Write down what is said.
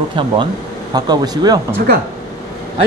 이렇게 한번 바꿔보시고요. 잠깐!